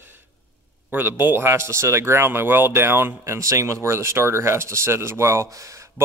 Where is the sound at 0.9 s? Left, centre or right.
Right.